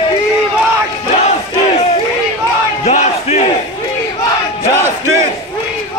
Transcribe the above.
Justice! Justice! Justice!